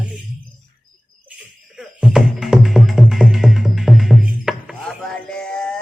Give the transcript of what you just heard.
பாபாலே.